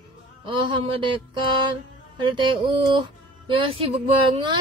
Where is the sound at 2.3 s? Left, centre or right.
Right.